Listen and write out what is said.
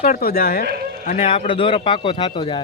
કરતો જાય અને આપણો દોરો પાકો થતો જાય.